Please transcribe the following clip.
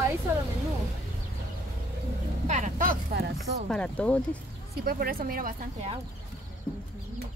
Ahí solo menú. Para todos. Para todos. Para todos. Sí, pues por eso miro bastante agua.